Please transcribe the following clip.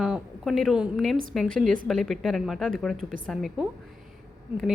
కొన్ని room names mention చేసి భలే పెట్టారనమాట, అది కూడా చూపిస్తాను మీకు. ఇంకా.